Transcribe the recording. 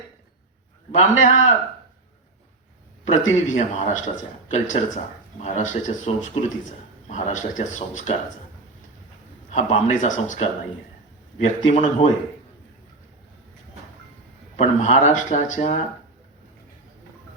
बामणे हा प्रतिनिधी आहे महाराष्ट्राच्या कल्चरचा, महाराष्ट्राच्या संस्कृतीचा, महाराष्ट्राच्या संस्काराचा. हा बामणेचा संस्कार नाही आहे. व्यक्ती म्हणून होय, पण महाराष्ट्राच्या.